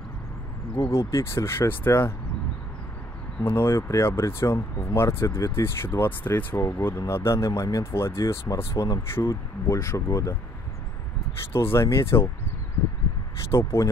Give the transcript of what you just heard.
Google Pixel 6a мною приобретен в марте 2023 года. На данный момент владею смартфоном чуть больше года. Что заметил, что понял.